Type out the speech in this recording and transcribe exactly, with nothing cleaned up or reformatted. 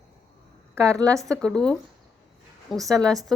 कारलं असतं कडू, उसाला असतं.